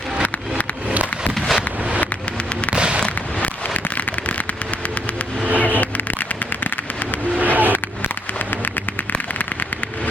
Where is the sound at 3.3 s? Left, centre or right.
Left.